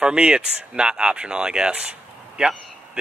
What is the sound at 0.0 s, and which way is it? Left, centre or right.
Speech, right.